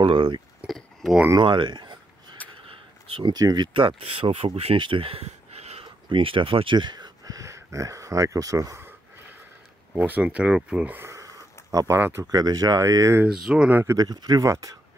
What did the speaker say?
Onoare. Sunt invitat, s-au făcut și niște afaceri. Hai că o să întrerup aparatul, că deja e zona cât de cât privat.